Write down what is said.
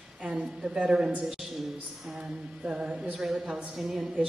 and the veterans issues and the Israeli-Palestinian